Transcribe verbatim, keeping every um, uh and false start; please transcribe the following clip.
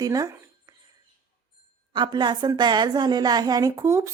आपलं आसन तयार झालेलं आहे आणि खूप.